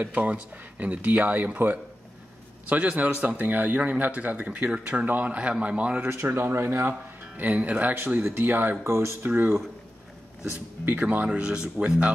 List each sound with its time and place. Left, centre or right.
0.0 s speech: right
6.0 s speech: right
6.9 s speech: right
8.8 s speech: right
9.3 s speech: right
10.9 s speech: right
11.2 s speech: centre